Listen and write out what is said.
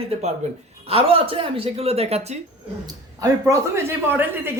নিতে পারবেন। আরও আছে, আমি সেগুলো দেখাচ্ছি। আমি প্রথমে যে মডেলটি দেখে।